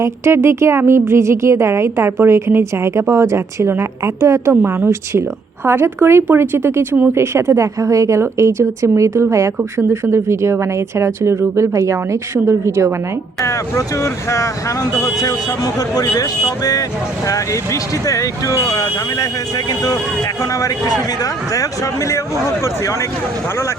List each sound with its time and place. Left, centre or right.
0.0 s speech: right
13.4 s speech: left